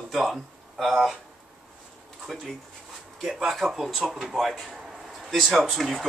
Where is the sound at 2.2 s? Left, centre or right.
Centre.